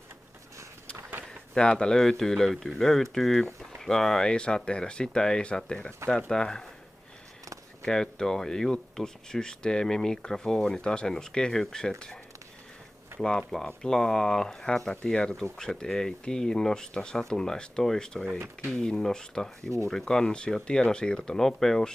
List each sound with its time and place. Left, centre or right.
1.5 s speech: centre
7.8 s speech: centre
13.2 s speech: centre